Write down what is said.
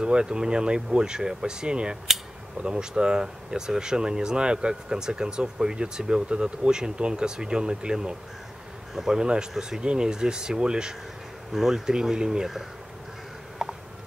Вызывает у меня наибольшие опасения, потому что я совершенно не знаю, как в конце концов поведет себя вот этот очень тонко сведенный клинок. Напоминаю, что сведение здесь всего лишь 0,3 миллиметра.